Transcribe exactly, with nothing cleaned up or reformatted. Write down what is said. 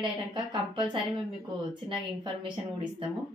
అయినాక కంపల్సరీ మేము మీకు చిన్నగా ఇన్ఫర్మేషన్ కూడా ఇస్తాము.